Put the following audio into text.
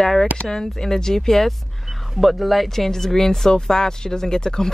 Directions in the GPS, but the light changes green so fast she doesn't get to